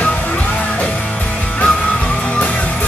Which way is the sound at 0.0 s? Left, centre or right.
Left.